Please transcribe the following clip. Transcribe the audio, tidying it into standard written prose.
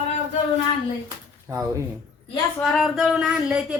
दळून आणलंय. हा होय. या स्वरावर दळून आणलंय ते.